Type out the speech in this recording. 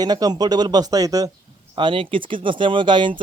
गायींना कम्फर्टेबल बसता येतं आणि किचकिच नसल्यामुळे गायींचं.